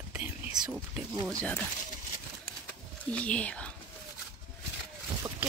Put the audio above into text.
हैं सोपटे बहुत ज़्यादा। ये पक्के।